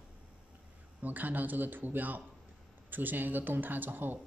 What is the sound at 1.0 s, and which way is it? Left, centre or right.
Speech, right.